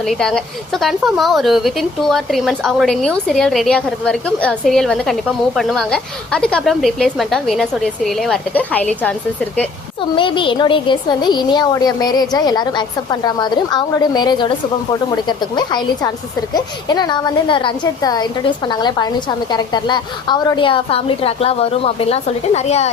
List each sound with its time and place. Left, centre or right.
0.0 s a woman's voice: centre
10.2 s a woman's voice: left